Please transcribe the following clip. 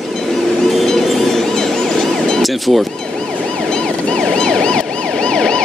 10-4.